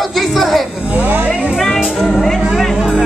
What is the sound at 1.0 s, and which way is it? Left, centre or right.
Music, right.